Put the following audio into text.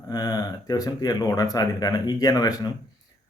അത്യാവശ്യം തിയേറ്ററിൽ ഓടാൻ സാധ്യത. കാരണം ഈ ജനറേഷനും.